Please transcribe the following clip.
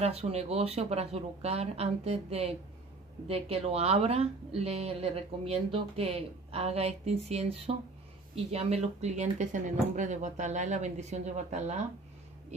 Para su negocio, para su lugar, antes de que lo abra, le recomiendo que haga este incienso y llame a los clientes en el nombre de Obatalá, la bendición de Obatalá.